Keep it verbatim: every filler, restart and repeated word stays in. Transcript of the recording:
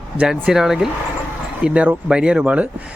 ജെൻസിനാണെങ്കിൽ ഇന്നറും ബനിയനുമാണ്.